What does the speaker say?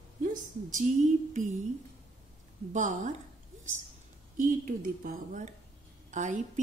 Yes, G P bar, yes, e to the power I P.